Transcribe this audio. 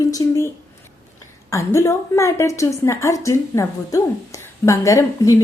అందులో మ్యాటర్ చూసిన అర్జున్ నవ్వుతూ, బంగారం, నిన్ను